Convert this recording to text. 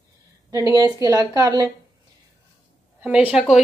डंडियाँ इसकी अलग कर लें। हमेशा कोई।